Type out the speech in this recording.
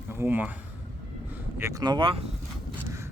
Гума як нова.